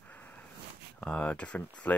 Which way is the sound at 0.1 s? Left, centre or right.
Left.